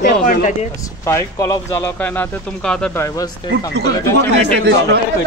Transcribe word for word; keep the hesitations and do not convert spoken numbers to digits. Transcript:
Strike call of जालो काय ना ते तुमकां आतां ड्रायव्हर्स ते सांगतले.